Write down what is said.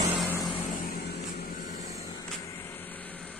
(no speech)